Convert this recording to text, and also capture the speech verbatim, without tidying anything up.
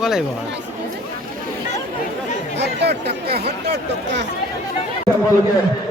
লাগিব। আপোনালোকে।